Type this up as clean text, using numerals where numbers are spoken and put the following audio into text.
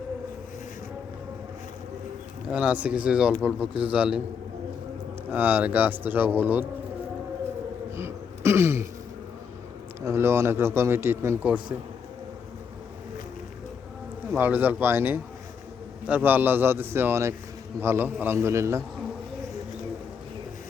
এখন আছে কিছু অল্প অল্প কিছু জালি, আর গাছ তো সব হলুদ। এগুলো অনেক রকমের ট্রিটমেন্ট করছে, ভালো রেজাল্ট পাইনি। তারপর আল্লাহ যা দিচ্ছে অনেক ভালো, আলহামদুলিল্লাহ।